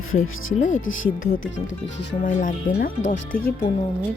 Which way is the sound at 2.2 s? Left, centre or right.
Left.